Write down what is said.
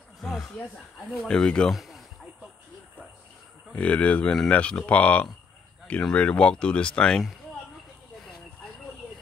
Here we go. Here it is. We're in the national park, getting ready to walk through this thing.